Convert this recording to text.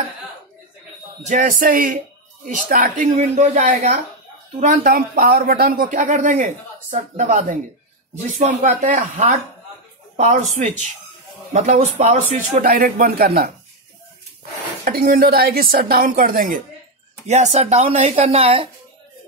जैसे ही starting Windows आएगा तुरंत हम पावर बटन को क्या कर देंगे, दबा देंगे, जिसको हम कहते हैं hard power switch, मतलब उस पावर स्विच को डायरेक्ट बंद करना। स्टार्टिंग विंडोज आएगी, शट डाउन कर देंगे, या शट डाउन नहीं करना है।